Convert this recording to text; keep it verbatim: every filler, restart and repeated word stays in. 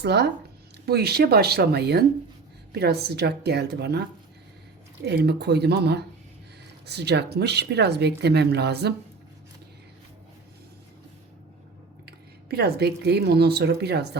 Asla bu işe başlamayın. Biraz sıcak geldi bana. Elimi koydum ama sıcakmış. Biraz beklemem lazım. Biraz bekleyeyim, ondan sonra biraz daha.